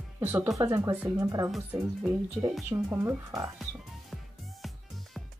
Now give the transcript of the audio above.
Eu só tô fazendo com essa linha pra vocês verem direitinho como eu faço.